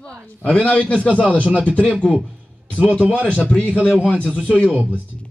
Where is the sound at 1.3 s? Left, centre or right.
Right.